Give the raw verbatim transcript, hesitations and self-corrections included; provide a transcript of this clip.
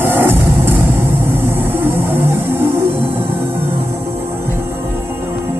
(no speech)